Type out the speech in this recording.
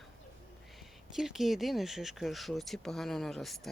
Тільки єдине, що я ж кажу, що ці погано наростають.